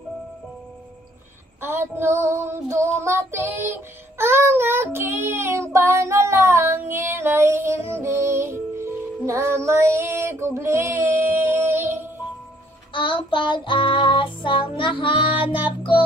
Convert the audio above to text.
At nung dumating ang aking panalangin ay hindi na maikubli. Ang pag-asang nahanap ko.